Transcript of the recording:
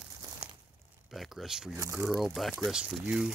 Backrest for your girl, backrest for you.